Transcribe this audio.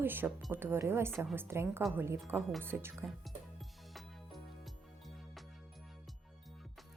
Щоб утворилася гостренька голівка гусочки.